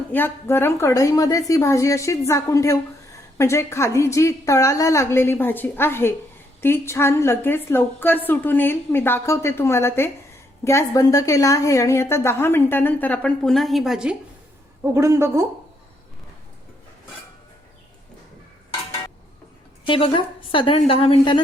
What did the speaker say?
या गरम कढईमध्येच ही भाजी अशीच झाकून ठेवू, म्हणजे खाली जी तळाला लागलेली भाजी आहे ती छान लगेच लवकर सुटून येईल. मी दाखवते तुम्हाला ते. गॅस बंद केला आहे आणि आता 10 मिनिटांनंतर आपण पुन्हा ही भाजी उघडून बघू. हे बघा, साधारण 10 मिनिटांनंतर.